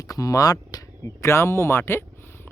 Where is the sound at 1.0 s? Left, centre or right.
Left.